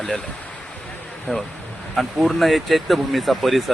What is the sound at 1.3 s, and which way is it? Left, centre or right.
Speech, left.